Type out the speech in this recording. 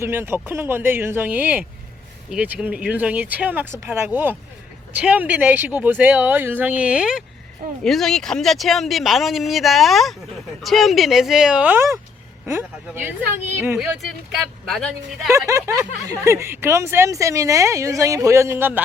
두면 더 크는 건데 윤성이 이게 지금 윤성이 체험학습하라고 체험비 내시고 보세요. 윤성이. 윤성이 감자 체험비 10,000원입니다. 체험비 내세요. 윤성이 보여준 값 10,000원입니다. 그럼 쌤쌤이네. 윤성이 보여준 건.